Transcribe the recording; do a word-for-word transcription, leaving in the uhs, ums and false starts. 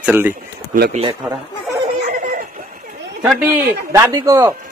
जल्दी हम लोग लेट हो रहा है। छोटी दादी को।